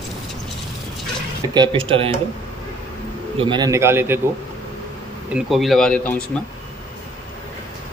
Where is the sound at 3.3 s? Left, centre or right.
Centre.